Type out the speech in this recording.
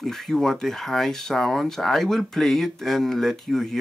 If you want a high sounds, I will play it and let you hear.